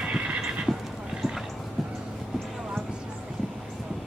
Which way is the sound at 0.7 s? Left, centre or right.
Centre.